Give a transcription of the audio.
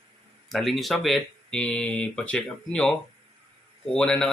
Dalhin nyo sa vet, ipa-check up nyo, kukunan ng